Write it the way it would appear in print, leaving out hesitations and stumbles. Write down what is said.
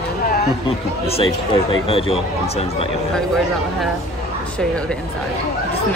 They heard your concerns about your hair. Very worried about my hair. I'll show you a little bit inside.